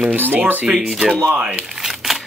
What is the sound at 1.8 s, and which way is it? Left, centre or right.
Crumpling, centre.